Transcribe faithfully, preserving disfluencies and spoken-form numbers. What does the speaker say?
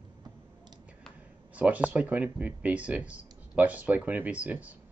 So I just play queen to b six. Black just play queen to b six.